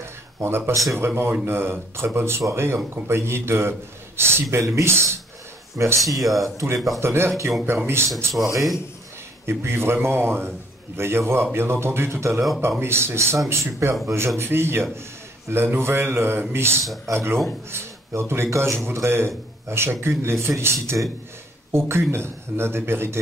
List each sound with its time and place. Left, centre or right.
0.4 s a man's voice: right
5.8 s a man's voice: right
9.5 s a man's voice: right
16.8 s speech: centre
17.1 s a man's voice: right